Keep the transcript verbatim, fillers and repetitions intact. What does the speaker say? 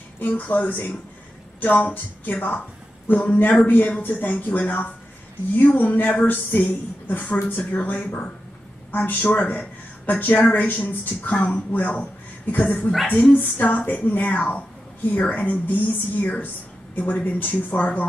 In closing, don't give up. We'll never be able to thank you enough. You will never see the fruits of your labor. I'm sure of it. But generations to come will. Because if we didn't stop it now, here and in these years, it would have been too far gone.